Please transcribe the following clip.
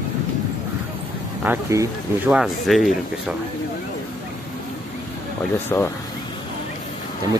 Aqui em Juazeiro, pessoal. Olha só. Tem muita